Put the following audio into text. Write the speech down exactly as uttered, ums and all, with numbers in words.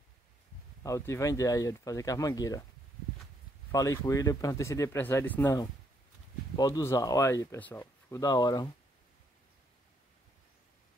Aí eu tive a ideia aí de fazer com as mangueiras. Falei com ele, eu perguntei se ele ia precisar, ele disse não. Pode usar. Olha aí, pessoal. Ficou da hora, hein?